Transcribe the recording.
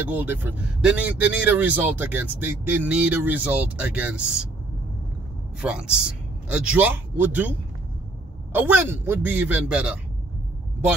Goal difference. They need a result against. They need a result against France. A draw would do. A win would be even better. But